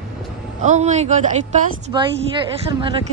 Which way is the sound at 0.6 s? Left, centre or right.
Right.